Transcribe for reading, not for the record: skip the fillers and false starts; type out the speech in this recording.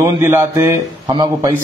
Loan दिलाते, हमारे को पैसे।